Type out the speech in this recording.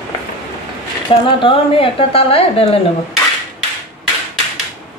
চানাটাও আমি একটা তালায় ঢেলে নেব।